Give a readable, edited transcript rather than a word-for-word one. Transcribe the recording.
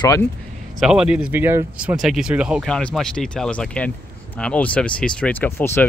Triton. So the whole idea of this video, just want to take you through the whole car in as much detail as I can. All the service history, it's got full service.